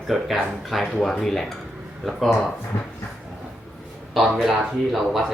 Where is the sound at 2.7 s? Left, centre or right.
Left.